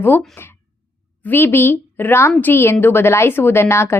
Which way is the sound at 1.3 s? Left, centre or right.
Left.